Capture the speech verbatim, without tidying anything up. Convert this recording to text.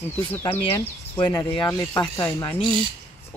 Incluso también pueden agregarle pasta de maní.